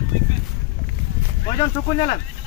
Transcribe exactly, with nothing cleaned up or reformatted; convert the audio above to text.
ᱠᱚᱭᱡᱚᱱ ᱴᱷᱩᱠᱩ ᱧᱮᱞᱮᱢ।